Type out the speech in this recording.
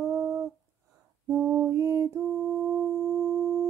너의.